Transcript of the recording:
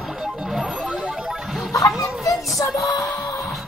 I'm invincible!